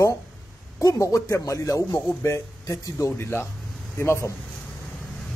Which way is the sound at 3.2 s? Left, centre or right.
Left.